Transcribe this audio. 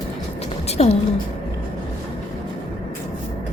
멋지다.